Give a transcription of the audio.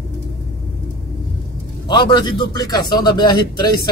Obras de duplicação da BR-3.